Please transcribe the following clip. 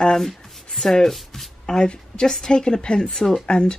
So I've just taken a pencil and